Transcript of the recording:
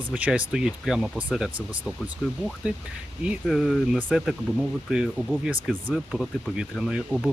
Зазвичай стоїть прямо посеред Севастопольської бухти і несе, так би мовити, обов'язки з протиповітряної оборони.